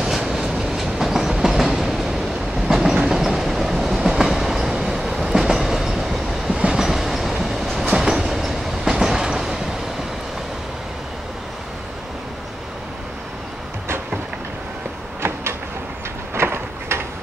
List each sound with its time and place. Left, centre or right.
0.0 s train: centre
6.5 s train: centre
6.8 s train: centre
16.3 s a sound: right